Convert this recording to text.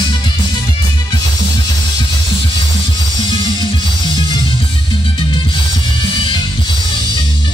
(no speech)